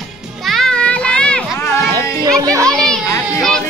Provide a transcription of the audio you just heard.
का हाल है? Happy Holi. Happy Holi.